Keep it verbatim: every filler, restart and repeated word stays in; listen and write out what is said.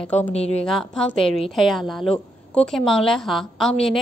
ကုမ္ပဏီတွေကဖောက်သည်တွေထပ်ရလာလို့ကိုခင်မောင်လတ်ဟာအောင်မြင်တဲ့။